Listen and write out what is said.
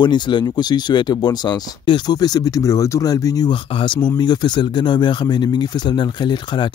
Bonus la ñu ko siy souhaiter bonne chance. Foofee sa bitim réew ak journal bi ñuy wax AS, moom mi nga fësal gannaaw bi nga xamee ne mi ngi fësal naan xelit xalaat.